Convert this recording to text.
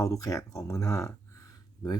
ทุกแขนของ15,000